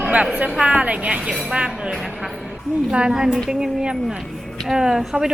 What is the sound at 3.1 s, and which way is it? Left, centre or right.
A woman's voice, centre.